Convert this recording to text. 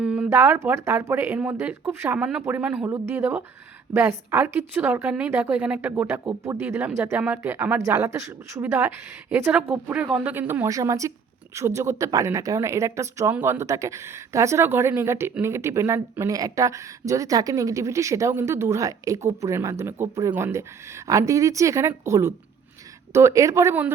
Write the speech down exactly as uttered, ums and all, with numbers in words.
দেওয়ার পর তারপরে এর মধ্যে খুব সামান্য পরিমাণ হলুদ দিয়ে দেবো, ব্যাস, আর কিচ্ছু দরকার নেই। দেখো এখানে একটা গোটা কর্পূর দিয়ে দিলাম যাতে আমাকে আমার জ্বালাতে সুবিধা হয়। এছাড়াও কর্পূরের গন্ধ কিন্তু মশা মাছি সহ্য করতে পারে না, কেননা এর একটা স্ট্রং গন্ধ থাকে। তাছাড়াও ঘরে নেগেটিভ নেগেটিভ এনার মানে একটা যদি থাকে নেগেটিভিটি, সেটাও কিন্তু দূর হয় এই কর্পূরের মাধ্যমে, কর্পূরের গন্ধে। আর দিয়ে দিচ্ছি এখানে হলুদ। তো এরপরে বন্ধু।